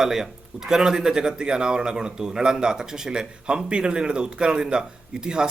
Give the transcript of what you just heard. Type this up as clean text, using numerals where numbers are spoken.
ಉತ್ಖನನದಿಂದ ಜಗತ್ತಿಗೆ ಅನಾವರಣಗೊಳ್ಳಿತು. ನಳಂದ, ತಕ್ಷಶಿಲೆ, ಹಂಪಿಗಳಲ್ಲಿ ನಡೆದ ಉತ್ಖನನದಿಂದ ಇತಿಹಾಸ.